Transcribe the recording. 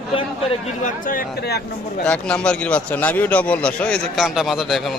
গির বাচ্চা, এক নম্বর। এক নাম্বার গির বাচ্চা, নাভিও ডবল দর্শক। এই যে কানটা মাথাটা দেখার।